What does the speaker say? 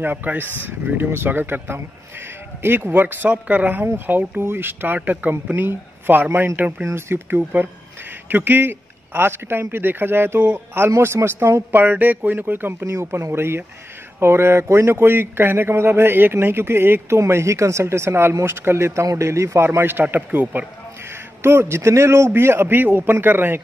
आपका इस वीडियो में स्वागत करता हूं। एक वर्कशॉप कर रहा हूं how to start a company pharma entrepreneurship के ऊपर, क्योंकि आज के टाइम पे देखा जाए तो ऑलमोस्ट समझता हूं पर डे कोई ना कोई कंपनी ओपन हो रही है और कोई ना कोई, कहने का मतलब है एक नहीं, क्योंकि एक तो मैं ही कंसल्टेशन ऑलमोस्ट कर लेता हूं daily pharma startup के ऊपर। तो जितने लोग भी अभी ओपन कर रहे हैं।